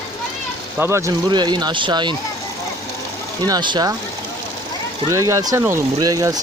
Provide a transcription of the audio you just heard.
Babacım buraya in, aşağı in. İn aşağı. Buraya gelsen oğlum, buraya gelsen.